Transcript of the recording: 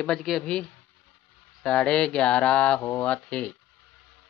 बज गे अभी? 11:30 होवत हे।